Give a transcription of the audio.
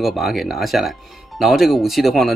够把它给拿下来。然后这个武器的话呢，